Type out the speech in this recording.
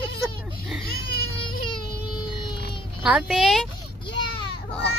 Happy? Yeah.